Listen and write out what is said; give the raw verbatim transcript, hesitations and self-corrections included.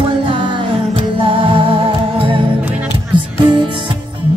While I'm alive. 'Cause it's